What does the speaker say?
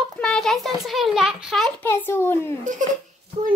Guck mal, da ist unsere Reitperson.